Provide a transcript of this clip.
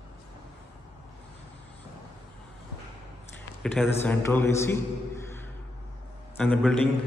It has a central AC and the building